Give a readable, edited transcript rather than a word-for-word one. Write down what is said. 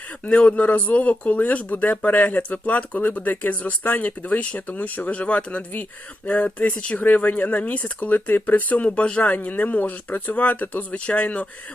Неодноразово, коли ж буде перегляд виплат, коли буде якесь зростання, підвищення, тому що виживати на 2 тисячі гривень на місяць, коли ти при всьому бажанні не можеш працювати, то, звичайно,